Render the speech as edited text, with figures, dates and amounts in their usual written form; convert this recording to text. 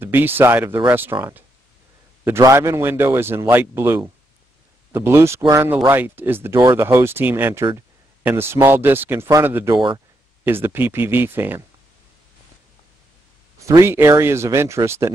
The B side of the restaurant. The drive-in window is in light blue. The blue square on the right is the door the hose team entered, and the small disc in front of the door is the PPV fan. Three areas of interest that